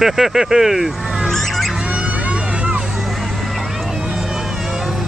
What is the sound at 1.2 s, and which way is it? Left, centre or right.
Fowl, centre.